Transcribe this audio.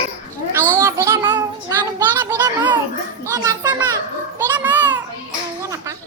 ಅಯ್ಯಯ್ಯ, ಬಿಡಮ್ಮ, ನಾನು ಬೇಡ ಬಿಡಮ್ಮ. ಏ ನರ್ಸಮ್ಮ, ಬಿಡಮ್ಮ. ಏನಪ್ಪ?